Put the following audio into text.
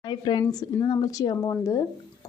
hi friends, ഇന്ന് നമ്മൾ ചെയ്യാൻ പോകുന്നത്